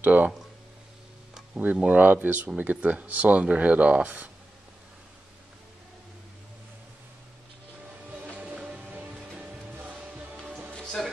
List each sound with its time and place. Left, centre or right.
0.0 s speech: right
1.5 s speech: right
8.2 s music: right
9.6 s music: right
10.7 s music: centre